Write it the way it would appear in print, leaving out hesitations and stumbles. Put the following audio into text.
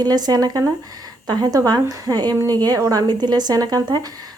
ᱞᱮ ᱥᱮᱱ ᱟᱠᱟᱱᱟ, ᱛᱟᱦᱮᱸ ᱫᱚ ᱵᱟᱝ, ᱮᱢᱱᱤ ᱜᱮ ᱚᱲᱟᱜ ᱢᱤᱫ ᱫᱤᱱ ᱞᱮ ᱥᱮᱱ ᱟᱠᱟᱱ ᱛᱟᱦᱮᱸᱫ᱾